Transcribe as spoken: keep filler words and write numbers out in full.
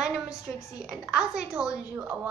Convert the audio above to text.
My name is Trixie, and as I told you a while